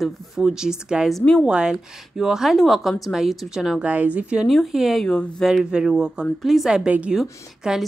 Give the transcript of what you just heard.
The full gist, guys. Meanwhile, you are highly welcome to my YouTube channel, guys. If you're new here, you're very, very welcome. Please, I beg you, kindly.